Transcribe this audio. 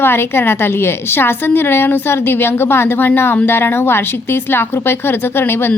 द्वारे करण्यात आली आहे. शासन निर्णयानुसार दिव्यांग बांधवांना आमदारानं वार्षिक 30 लाख रुपये खर्च करणे.